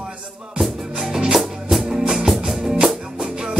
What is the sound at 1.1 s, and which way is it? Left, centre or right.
Music, centre.